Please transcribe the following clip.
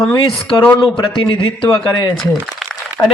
26 કરોડનું પ્રતિનિધિત્વ કરે છે. અને